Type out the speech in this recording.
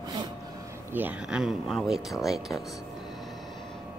Yeah, I'll wait till it goes.